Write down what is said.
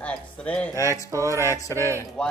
X-ray. X for X-ray.